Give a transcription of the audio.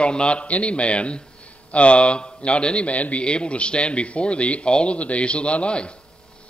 Not any man be able to stand before thee all of the days of thy life.